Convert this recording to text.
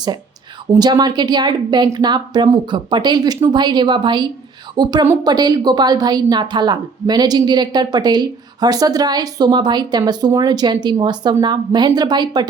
છે. ઊંઝા માર્કેટયાર્ડ બેંકના પ્રમુખ પટેલ વિષ્ણુભાઈ રેવાભાઈ, ઉપપ્રમુખ પટેલ ગોપાલભાઈ નાથાલાલ, મેનેજિંગ ડિરેક્ટર પટેલ હર્ષદરાય સોમાભાઈ તેમજ સુવર્ણ જયંતિ મહોત્સવના મહેન્દ્રભાઈ પટેલ.